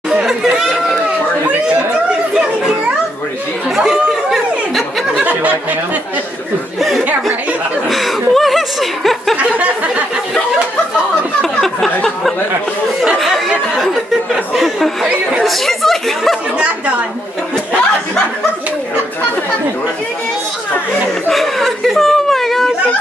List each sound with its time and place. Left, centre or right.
0.2 s chatter: centre
3.7 s chatter: centre
5.2 s a sound: right
7.9 s chuckle: centre
11.6 s a sound: centre
13.7 s chuckle: centre
15.4 s speech: centre
16.5 s a woman's voice: right
21.3 s snicker: centre